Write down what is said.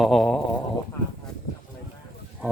อ๋ออ๋อ